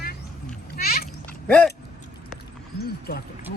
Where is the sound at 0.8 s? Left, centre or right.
Left.